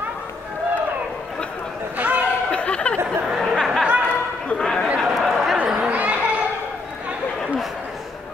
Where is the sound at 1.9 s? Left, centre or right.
Right.